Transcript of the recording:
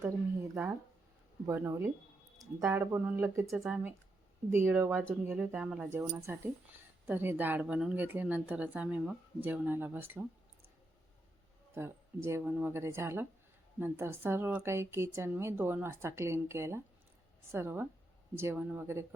तर मी ही डाळ बनवली. डाळ बनवून लगेचच आम्ही 1:30 वाजून गेले होते आम्हाला जेवणासाठी. तर ही डाळ बनवून घेतली, नंतरच आम्ही मग जेवणाला बसलो. तर जेवण वगैरे झालं. नंतर सर्व काही किचन मी 2 वाजता क्लीन केला. सर्व जेवण वगैरे.